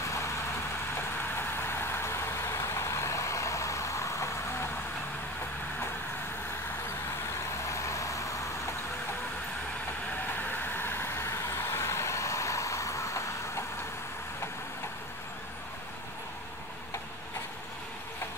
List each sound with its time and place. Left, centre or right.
1.3 s vehicle: left
7.7 s vehicle: left
10.5 s vehicle: left